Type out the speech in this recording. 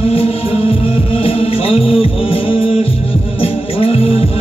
ভালোবাসা।